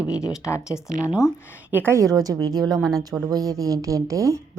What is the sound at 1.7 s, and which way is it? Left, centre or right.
Speech, right.